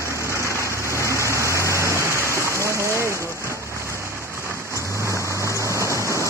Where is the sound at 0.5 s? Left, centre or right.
Right.